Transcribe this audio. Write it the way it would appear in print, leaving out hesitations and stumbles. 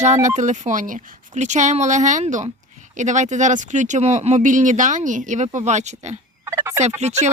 На телефоні. Включаємо легенду. І давайте зараз включимо мобільні дані, і ви побачите. Все, включила.